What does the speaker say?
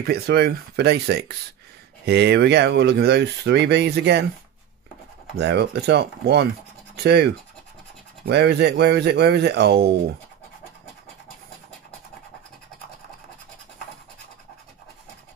It through for day 6. Here we go. We're looking for those 3 Bs again. They're up the top. 1, 2. Where is it? Where is it? Where is it? Oh.